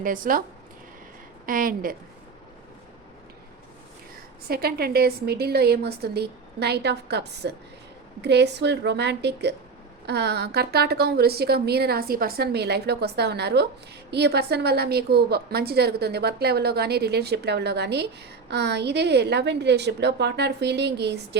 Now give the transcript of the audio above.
డేస్లో. And second 10 days మిడిల్లో ఏమొస్తుంది? Knight of Cups, graceful, romantic. కర్కాటకం, వృశ్చికం, మీనరాశి పర్సన్ మీ లైఫ్లోకి వస్తూ ఉన్నారు. ఈ పర్సన్ వల్ల మీకు మంచి జరుగుతుంది, వర్క్ లెవెల్లో కానీ రిలేషన్షిప్ లెవెల్లో కానీ. ఇదే లవ్ అండ్ రిలేషన్షిప్లో partner feeling is.